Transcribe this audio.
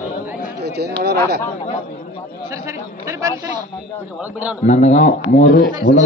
Nandgaon 3.